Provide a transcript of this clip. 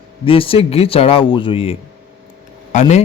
દેશી ઘી ચડાવવું જોઈએ. અને